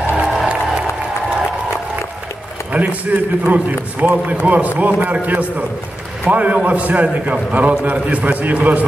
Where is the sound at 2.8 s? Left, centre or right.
Right.